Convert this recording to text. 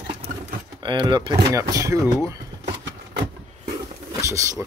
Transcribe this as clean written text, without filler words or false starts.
I ended up picking up two. Let's just look.